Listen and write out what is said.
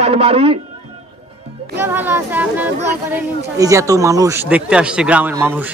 ভালো আছে, আপনারা দোয়া করেন ইনশাআল্লাহ। এই যে এত মানুষ দেখতে আসছে, গ্রামের মানুষ।